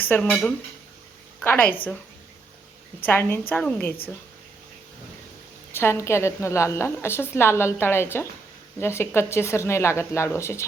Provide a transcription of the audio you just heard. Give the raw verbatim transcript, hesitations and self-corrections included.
मिक्सरमधून काढायचं, चाळणीने चाळून घ्यायचं. छान केल्यात ना लाल लाल, अशाच लाल लाल तळायच्या, म्हणजे असे कच्चे सर नाही लागत लाडू असे छान.